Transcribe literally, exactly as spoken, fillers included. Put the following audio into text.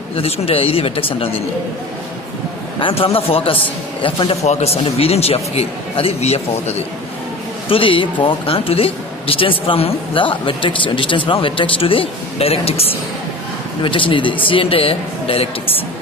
ఇలా తీసుకుంటే ఇది వెర్టెక్స్ అంటాం దీన్ని. And from the focus, F అంటే ఫోకస్, అంటే వి నుంచి ఎఫ్కి అది విఎఫ్ అవుతుంది. To the to the distance from the vertex, distance from vertex to the directrix, vertex ఇది సి అంటే డైరెక్ట్రిక్స్.